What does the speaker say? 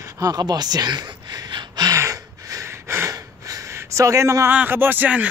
Mga kabos yan. So again mga kabos yan.